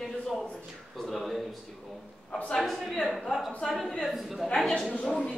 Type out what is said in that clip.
Реализовывать? Поздравлением, стихом. Абсолютно верно, да, абсолютно верно. Конечно же, умничка.